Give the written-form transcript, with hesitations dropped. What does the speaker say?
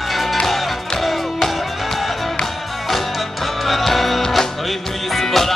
(no speech)